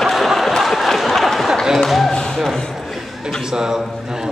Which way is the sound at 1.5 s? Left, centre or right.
Centre.